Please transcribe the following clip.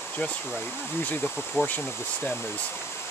Just right. Usually the proportion of the stem is